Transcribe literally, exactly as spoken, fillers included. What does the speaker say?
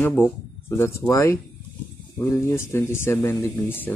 Book. So that's why we'll use twenty-seven degrees.